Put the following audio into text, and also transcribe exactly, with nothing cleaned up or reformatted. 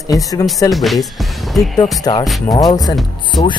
Instagram celebrities, TikTok stars, models and social.